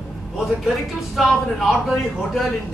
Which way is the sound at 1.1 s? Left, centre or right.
Centre.